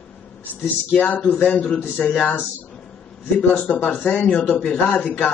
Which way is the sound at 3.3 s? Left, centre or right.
Left.